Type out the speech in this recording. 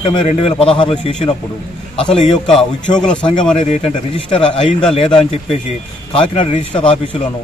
2016లో చేసినప్పుడు అసలు ఈ యొక్క ఉద్యోగుల సంఘం అనేది ఏంటంటే రిజిస్టర్ అయిందా లేదా అని చెప్పేసి కాకినాడ రిజిస్టర్ ఆఫీసులోను.